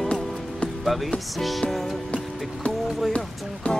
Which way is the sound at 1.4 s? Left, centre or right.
Centre.